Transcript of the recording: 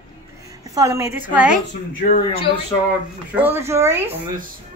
Follow me this way. I've got some jewelry on this side, Michelle. All the jewelry. On this.